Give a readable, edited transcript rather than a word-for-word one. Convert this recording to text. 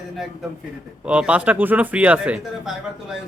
একদম ফ্রিতে। ও, পাঁচটা কুশনও ফ্রি আছে। ভিতরে ফাইবার তোলা।